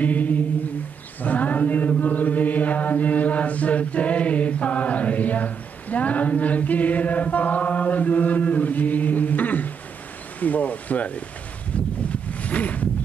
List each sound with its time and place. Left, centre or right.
0.0 s humming: left
1.2 s chant: left
10.4 s speech: left
12.1 s wind noise: left